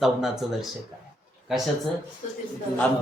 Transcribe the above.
स्तवनाचं दर्शक आहे. कशाचं?